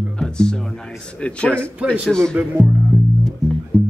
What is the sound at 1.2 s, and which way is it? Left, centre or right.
A man's voice, centre.